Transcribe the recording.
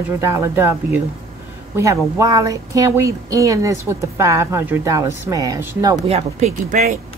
$100 W. We have a wallet. Can we end this with the $500 smash? No, we have a piggy bank.